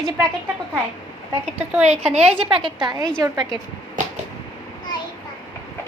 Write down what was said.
এই যে প্যাকেটটা কোথায়? প্যাকেটটা তো এখানে, এই যে প্যাকেটটা, এই যে ওর প্যাকেট।